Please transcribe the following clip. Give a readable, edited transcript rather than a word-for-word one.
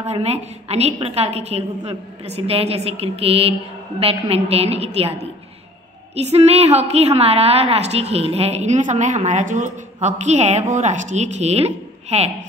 भर में अनेक प्रकार के खेल प्रसिद्ध हैं, जैसे क्रिकेट, बैडमिंटन इत्यादि। इसमें हॉकी हमारा राष्ट्रीय खेल है। इनमें समय हमारा जो हॉकी है वो राष्ट्रीय खेल है।